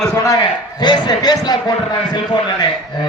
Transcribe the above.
சொன்னாங்க, base lock போட்டிருந்தாங்க செல்போன்ல.